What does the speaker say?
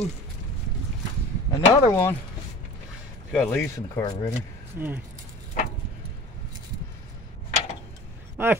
Another one. It's got leaves in the carburetor. My